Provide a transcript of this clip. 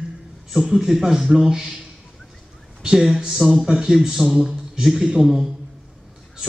Sur toutes les pages blanches, pierre, sang, papier ou cendre, j'écris ton nom. Sur